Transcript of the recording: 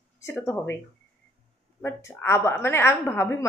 সেটা তো হবেই। বাট আবার মানে আমি ভাবি।